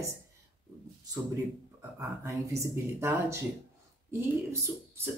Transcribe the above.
Sobre a invisibilidade, e isso.